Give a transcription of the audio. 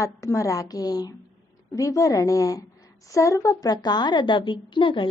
ಆತ್ಮರಾಗಿ. ವಿವರಣೆ: ಸರ್ವ ಪ್ರಕಾರದ ವಿಘ್ನಗಳ.